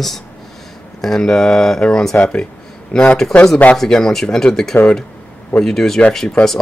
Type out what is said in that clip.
And everyone's happy. Now to close the box again, once you've entered the code, what you do is you actually press